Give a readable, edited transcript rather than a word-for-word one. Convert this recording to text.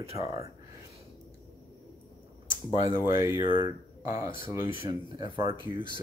Guitar. By the way, your solution, FRQ